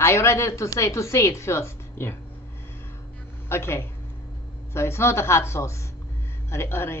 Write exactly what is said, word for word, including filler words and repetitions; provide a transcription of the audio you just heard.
Are you ready to say to see it first? Yeah. Okay. So it's not a hot sauce. Really.